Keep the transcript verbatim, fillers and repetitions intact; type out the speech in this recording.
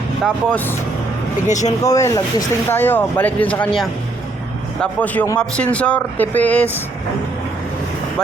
Tapos ignition coil, nag-testing tayo, balik din sa kanya. Tapos yung map sensor, T P S.